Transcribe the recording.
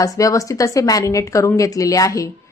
व्यवस्थित असे मॅरिनेट करून घेतलेले आहे.